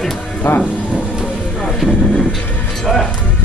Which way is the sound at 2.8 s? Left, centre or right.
Centre.